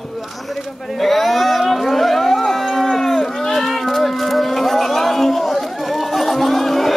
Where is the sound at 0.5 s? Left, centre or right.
Centre.